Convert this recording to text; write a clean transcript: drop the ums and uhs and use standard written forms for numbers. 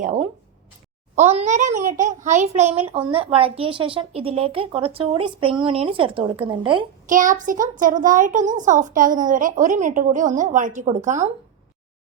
ആവും. 1.5 minute high ഫ്ലെയിമിൽ ഒന്ന് വഴറ്റിയ ശേഷം ഇതിലേക്ക് കുറച്ചുകൂടി സ്പ്രിംഗ് ഒനിയൻ ചേർത്ത് കൊടുക്കുന്നുണ്ട്. ക്യാപ്സിക്കം ചെറുതായിട്ടൊന്ന് സോഫ്റ്റ് ആകുന്നത് വരെ 1 മിനിറ്റ് കൂടി ഒന്ന് വഴറ്റി കൊടുക്കാം.